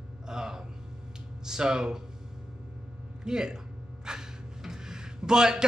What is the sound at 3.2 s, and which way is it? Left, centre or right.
Speech, centre.